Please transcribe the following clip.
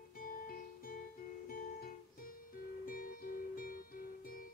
(no speech)